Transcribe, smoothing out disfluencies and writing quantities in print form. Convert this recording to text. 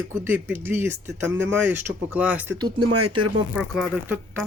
Куди підлізти, там немає що покласти, тут немає термопрокладок, тут там.